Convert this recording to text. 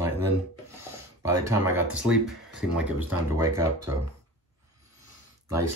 And then by the time I got to sleep, it seemed like it was time to wake up. So nice.